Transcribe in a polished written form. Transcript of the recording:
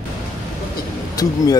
Tuug miya?